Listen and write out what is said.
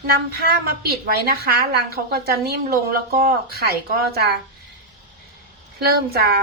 นำผ้ามาปิดไว้นะคะรังเขาก็จะนิ่มลงแล้วก็ไข่ก็จะ เริ่มจะ